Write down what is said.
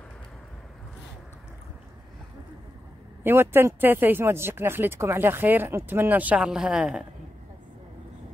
ايوا تنتاث ما تجيقنا، خليتكم على خير، نتمنى ان شاء الله.